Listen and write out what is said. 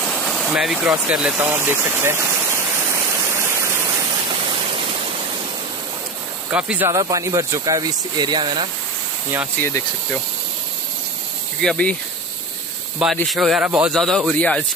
मैं भी क्रॉस कर लेता हूँ, आप देख सकते हैं काफ़ी ज़्यादा पानी भर चुका है अभी इस एरिया में ना, यहाँ से ये देख सकते हो, क्योंकि अभी बारिश वगैरह बहुत ज़्यादा हो रही है आज।